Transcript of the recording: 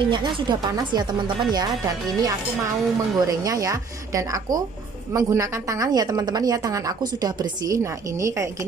Minyaknya sudah panas ya teman-teman ya, dan ini aku mau menggorengnya ya. Dan aku menggunakan tangan ya teman-teman ya, tangan aku sudah bersih. Nah ini kayak gini.